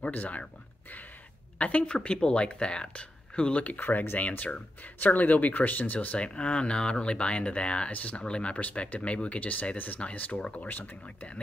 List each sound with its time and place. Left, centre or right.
0.1 s speech: left
1.6 s speech: left